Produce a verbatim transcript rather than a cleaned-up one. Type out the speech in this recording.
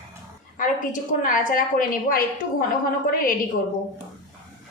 আরও কিছুক্ষণ নাড়াচাড়া করে নেব আর একটু ঘন ঘন করে রেডি করব।